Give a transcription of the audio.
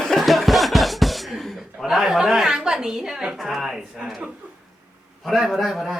พอได้พอได้ ต้องง้างกว่านี้ใช่ไหมคะ ใช่ใช่ พอได้พอได้พอได้